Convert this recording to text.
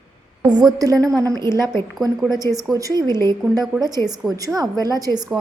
కొవ్వొత్తులను మనం ఇలా పెట్టుకొని కూడా చేసుకోవచ్చు, ఇవి లేకుండా కూడా చేసుకోవచ్చు. అవి ఎలా చేసుకోవాలి?